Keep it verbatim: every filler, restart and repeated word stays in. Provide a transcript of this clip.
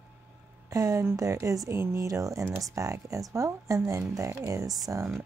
And there is a needle in this bag as well, and then there is some